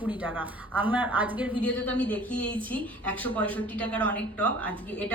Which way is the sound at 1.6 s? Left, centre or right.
Centre.